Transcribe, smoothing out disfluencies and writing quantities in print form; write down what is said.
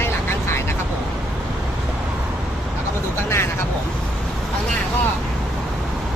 หลังการขายนะครับผม แล้วก็มาดูข้างหน้านะครับผม ข้างหน้าก็